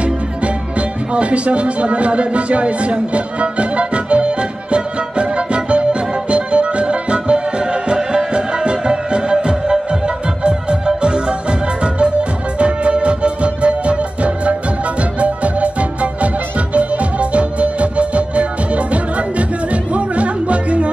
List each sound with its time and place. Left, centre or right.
0.0 s music: right